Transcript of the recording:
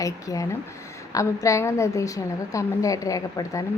Like ചെയ്യാനും അഭിപ്രായങ്ങളും നിർദ്ദേശങ്ങളൊക്കെ കമൻറ്റായിട്ട് രേഖപ്പെടുത്താനും.